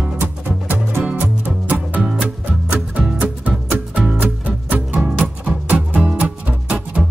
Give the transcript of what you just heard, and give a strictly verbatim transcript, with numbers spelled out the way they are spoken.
(no speech)